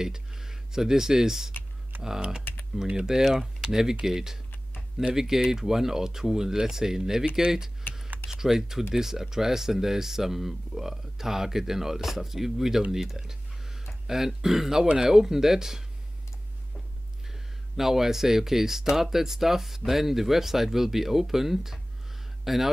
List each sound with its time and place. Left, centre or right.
0.0 s speech: centre
12.9 s a sound: centre
14.0 s speech: centre
17.3 s speech: centre